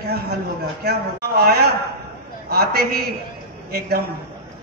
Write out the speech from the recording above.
क्या हाल होगा, क्या होगा। आया, आते ही एकदम।